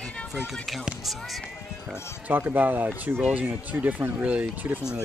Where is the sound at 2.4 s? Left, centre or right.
Right.